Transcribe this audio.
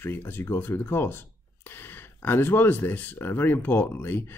As you go through the course. And as well as this, very importantly,